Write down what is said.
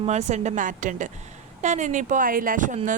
ഉണ്ട്, മാറ്റ് ഉണ്ട്. ഞാൻ ഇനിയിപ്പോൾ ഐലാഷ് ഒന്ന്